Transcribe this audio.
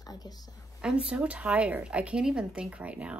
I guess so. I'm so tired. I can't even think right now.